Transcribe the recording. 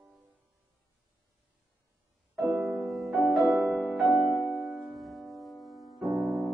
(no speech)